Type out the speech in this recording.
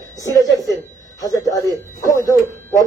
Sileceksin. Hazreti Ali koydu.